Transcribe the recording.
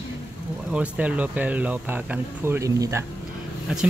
오셀로벨 바간 풀입니다. 아침.